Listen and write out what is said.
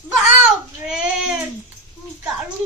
বাপরে, দারুণ।